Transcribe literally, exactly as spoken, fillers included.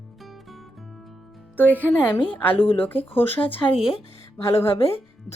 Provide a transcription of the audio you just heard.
তো এখানে আমি আলুগুলোকে খোসা ছাড়িয়ে ভালোভাবে।